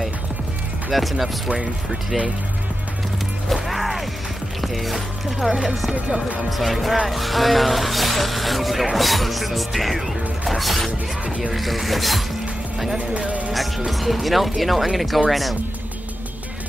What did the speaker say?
That's enough swearing for today. Okay. Alright, let's get going. I'm sorry. Alright, I need to go wash some soap after this video is over. I'm gonna actually, you know, I'm gonna go right now.